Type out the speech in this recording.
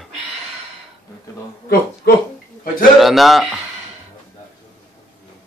Go, go! 화이팅! 하나.